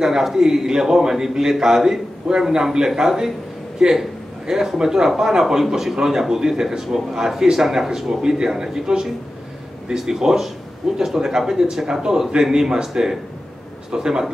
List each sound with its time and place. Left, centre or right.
0.0 s speech: centre